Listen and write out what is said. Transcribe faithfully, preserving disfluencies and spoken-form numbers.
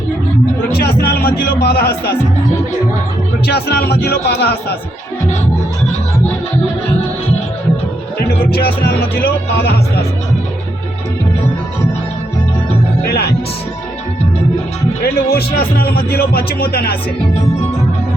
వృక్షాసనాల మధ్యలో పాదహస్తాసనం. వృక్షాసనాల మధ్యలో పాదహస్తాసనం. రెండు వృక్షాసనాల మధ్యలో పాదహస్తాసనం. రిలాక్స్. రెండు ఉష్ట్రాసనాల మధ్యలో పశ్చిమోత్తనాసనం.